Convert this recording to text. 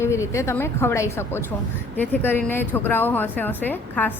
એવી રીતે તમે ખવડાવી શકો છો, જેથી કરીને છોકરાઓ હોંશે હોંશે ખાશે.